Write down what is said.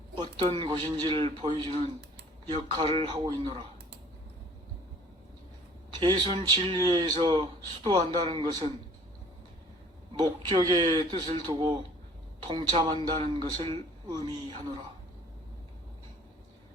어떤 곳인지를 보여주는 역할을 하고 있노라. 대순 진리에서 수도한다는 것은 목적의 뜻을 두고 동참한다는 것을 의미하노라.